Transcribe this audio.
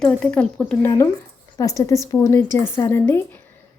అయితే కలుపుకుంటున్నాను. ఫస్ట్ అయితే spoon use చేస్తానండి.